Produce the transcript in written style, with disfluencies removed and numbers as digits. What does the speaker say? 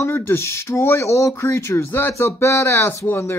Destroy all creatures. That's a badass one there.